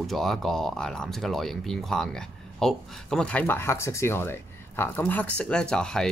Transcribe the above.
咗一個藍色嘅內影邊框嘅。好，咁啊睇埋黑色先，我哋嚇，咁黑色咧就係。